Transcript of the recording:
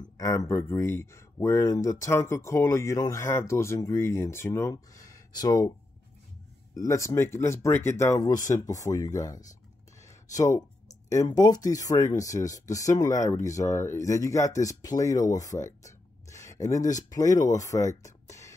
ambergris, where in the Tonkacola you don't have those ingredients, you know? So let's break it down real simple for you guys. So in both these fragrances, the similarities are that you got this Plato effect. And in this Plato effect,